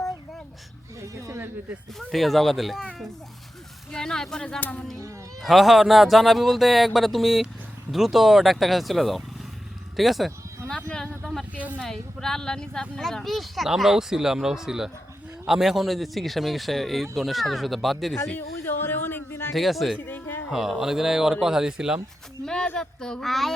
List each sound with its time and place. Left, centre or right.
2.0 s speech: centre
3.9 s speech: centre
5.4 s speech: centre
10.7 s a sound: centre
11.5 s speech: right
11.8 s speech: centre
18.3 s a sound: left
19.5 s speech: centre
20.1 s a sound: left
20.5 s speech: centre
22.4 s speech: centre